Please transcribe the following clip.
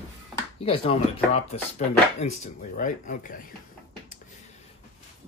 You guys know I'm going to drop this spindle instantly, right? Okay.